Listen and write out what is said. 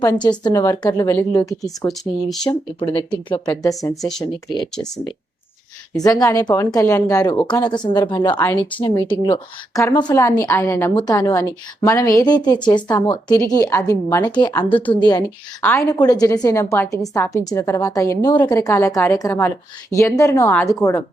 పనిచేస్తున్న వర్కర్లు వెలుగులోకి తీసుకొచ్చిన ఈ విషయం ఇప్పుడు నెట్టింట్లో పెద్ద సెన్సేషన్ ని క్రియేట్ చేసింది. నిజంగానే పవన్ కళ్యాణ్ గారు ఒకానొక సందర్భంలో ఆయన ఇచ్చిన మీటింగ్లో కర్మఫలాన్ని ఆయన నమ్ముతాను అని, మనం ఏదైతే చేస్తామో తిరిగి అది మనకే అందుతుంది అని, ఆయన కూడా జనసేన పార్టీని స్థాపించిన తర్వాత ఎన్నో రకరకాల కార్యక్రమాలు ఎందరినో ఆదుకోవడం.